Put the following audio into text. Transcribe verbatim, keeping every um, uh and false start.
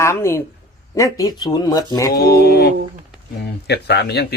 ามนี่ยังติดศูนย์หมดแหม โอ้อืมเฮ็ดสามนี่ยัง